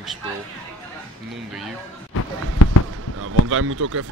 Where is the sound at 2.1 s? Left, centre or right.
Left.